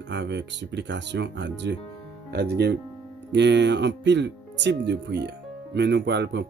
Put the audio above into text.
Avèk siplikasyon a Dye. Sa di gen anpil tip de priyè. Men nou pral pran.